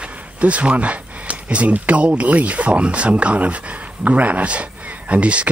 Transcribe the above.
This one is in gold leaf on some kind of granite and.